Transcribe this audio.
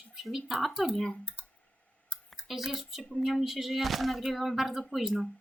Się przywita, a to nie. Przecież przypomniało mi się, że ja to nagrywam bardzo późno.